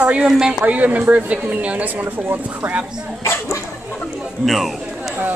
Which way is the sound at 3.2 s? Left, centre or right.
Left.